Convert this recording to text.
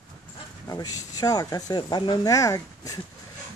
I was shocked. I said, if I known that,